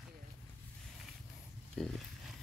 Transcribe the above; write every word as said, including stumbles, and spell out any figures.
Oke.